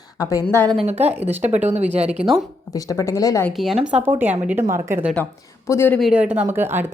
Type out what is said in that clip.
അപ്പോൾ എന്തായാലും നിങ്ങൾക്ക് ഇത് ഇഷ്ടപ്പെട്ടു എന്ന് വിചാരിക്കുന്നു. അപ്പോൾ ഇഷ്ടപ്പെട്ടെങ്കിൽ ലൈക്ക് ചെയ്യാനും സപ്പോർട്ട് ചെയ്യാൻ വേണ്ടിയിട്ട് മറക്കരുത് കേട്ടോ. പുതിയൊരു വീഡിയോ ആയിട്ട് നമുക്ക് അടുത്ത